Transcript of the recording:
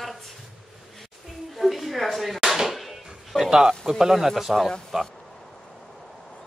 Kuinka paljon näitä saa ottaa?